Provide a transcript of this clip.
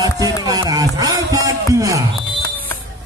Laras 4-2.